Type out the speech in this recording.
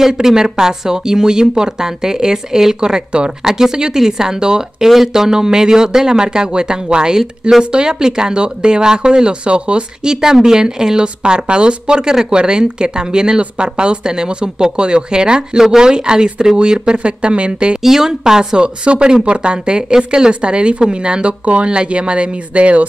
El primer paso y muy importante es el corrector. Aquí estoy utilizando el tono medio de la marca Wet n Wild. Lo estoy aplicando debajo de los ojos y también en los párpados, porque recuerden que también en los párpados tenemos un poco de ojera. Lo voy a distribuir perfectamente y un paso súper importante es que lo estaré difuminando con la yema de mis dedos.